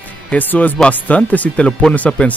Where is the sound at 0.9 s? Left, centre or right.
Left.